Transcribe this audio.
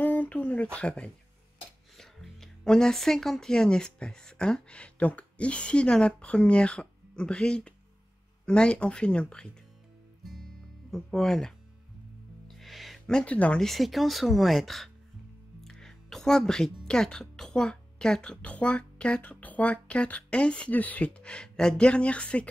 On tourne le travail. On a 51 espaces. Hein. Donc ici, dans la première bride, maille, on fait une bride. Voilà. Maintenant, les séquences vont être 3 brides, 4, 3, 4, 3, 4, 3, 4, ainsi de suite. La dernière séquence.